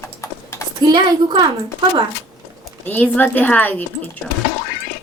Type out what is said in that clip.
Стріляй руками. Хопа. Її звати Гаррі причому.